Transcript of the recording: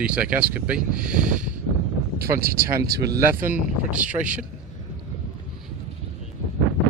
VTEC S could be. 2010 to 11 registration.